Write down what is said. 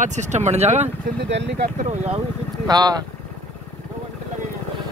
System बन जाएगा। सीधी दिल्ली का हो जाओगे सीधी। हाँ। 2 घंटे लगेंगे।